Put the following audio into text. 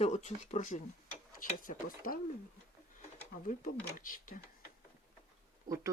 Оцю ж пружину. Зараз я поставлю його, а ви побачите. Ото.